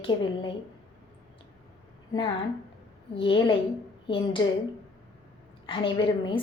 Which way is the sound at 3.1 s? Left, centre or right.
Left.